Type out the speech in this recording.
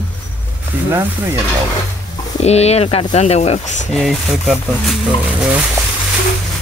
Cilantro y el huevo. Y el cartón de huevos. Y ahí está el cartoncito de huevos.